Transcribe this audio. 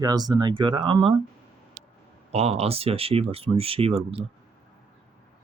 Yazdığına göre ama Asya şeyi var. Sonucu şeyi var burada.